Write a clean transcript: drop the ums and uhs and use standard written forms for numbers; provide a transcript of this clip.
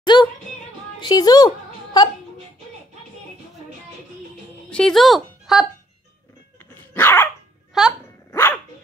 Shizu, hop. Shizu, hop. Hop.